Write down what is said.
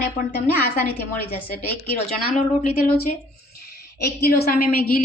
પણ તમને આસાનીથી મળી જશે. એટલે 1 કિલો ચણાનો લોટ લીધેલો છે, 1 કિલો સામે મેં ઘી.